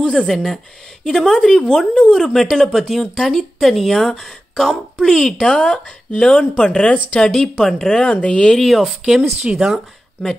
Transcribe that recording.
Uses என்ன, இது மாதிரி ஒன்று ஒரு மெட்டலை பற்றியும் தனித்தனியாக கம்ப்ளீட்டாக லேர்ன் பண்ணுற, ஸ்டடி பண்ணுற அந்த area of chemistry தான்.